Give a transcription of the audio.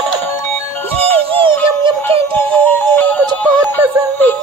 ये यम यम कैंडी, ये मुझे बहुत पसंद है।